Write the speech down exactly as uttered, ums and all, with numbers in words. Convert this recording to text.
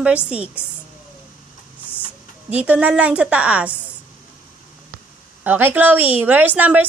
Number six? Dito na line sa taas. Okay, Chloe, where is number